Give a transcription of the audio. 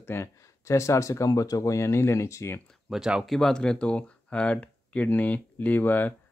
हैं। 6 साल से कम बच्चों को यह नहीं लेनी चाहिए। बचाव की बात करें तो heart, kidney, liver.